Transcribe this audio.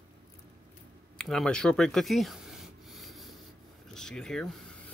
Now my shortbread cookie. Just see it here.